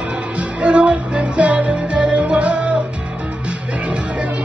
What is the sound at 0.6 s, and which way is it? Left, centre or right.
Music, right.